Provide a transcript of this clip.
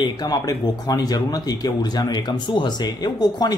એકમ આપણે ગોખવાની જરૂર નથી કે ઉર્જાનો એકમ શું હશે એવું ગોખવાની.